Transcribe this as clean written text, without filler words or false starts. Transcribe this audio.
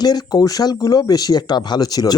কৌশলগুলো বেশি একটা ভালো ছিল।